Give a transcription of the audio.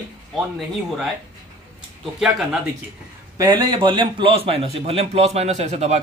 On नहीं हो रहा है तो क्या करना, देखिए पहले ये volume plus minus, ये volume plus minus ऐसे दबा।